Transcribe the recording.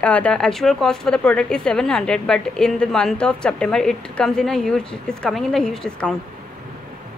The actual cost for the product is 700, but in the month of September it comes in a huge, it's coming in a huge discount.